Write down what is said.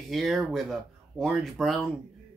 Here with a orange brown.